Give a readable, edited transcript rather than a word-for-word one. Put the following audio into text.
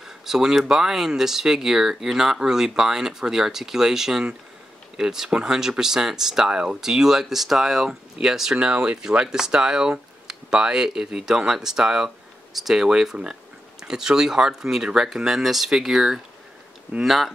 So when you're buying this figure, you're not really buying it for the articulation. It's 100% style. Do you like the style? Yes or no? If you like the style, buy it. If you don't like the style, stay away from it. It's really hard for me to recommend this figure, not